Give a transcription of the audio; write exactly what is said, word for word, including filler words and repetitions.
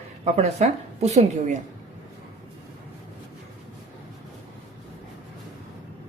आपण असा पुसून घेऊया.